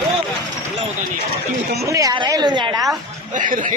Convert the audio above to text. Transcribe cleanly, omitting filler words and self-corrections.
ఉంది రైలు ఉంది ఆడ.